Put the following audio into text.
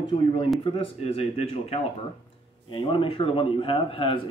Tool you really need for this is a digital caliper, and you want to make sure the one that you have has